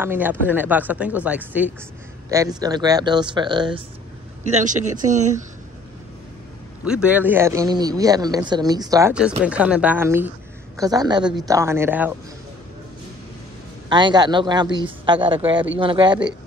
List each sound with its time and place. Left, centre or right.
0.0 s a man's voice: centre; by 5.4 s right
6.8 s a man's voice: centre
13.8 s a man's voice: centre